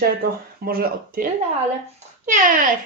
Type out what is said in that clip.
To może o tyle, ale nie.